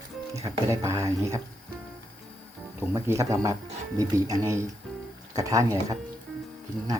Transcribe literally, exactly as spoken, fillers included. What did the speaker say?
นี่ครับจะได้ปลาอย่างนี้ครับ ถุงเมื่อกี้ครับเรามาบีบๆใน กระทะนี่แหละครับ กินหน้า